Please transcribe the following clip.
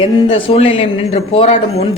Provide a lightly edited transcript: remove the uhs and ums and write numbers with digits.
எந்த சூழ்நிலையும் நின்று போராடும்.